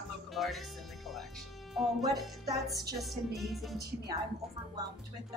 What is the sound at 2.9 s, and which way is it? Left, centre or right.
Speech, centre.